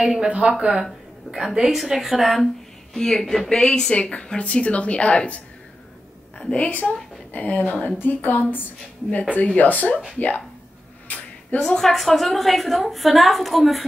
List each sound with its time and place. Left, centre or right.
0.0 s speech: right
1.7 s a woman's voice: centre
2.9 s speech: centre
3.4 s a woman's voice: left
3.9 s a woman's voice: left
6.5 s a woman's voice: left
9.3 s a woman's voice: left
11.1 s a sound: left
11.6 s a woman's voice: centre